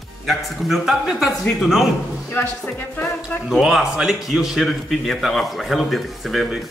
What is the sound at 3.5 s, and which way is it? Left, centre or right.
A man's voice, centre.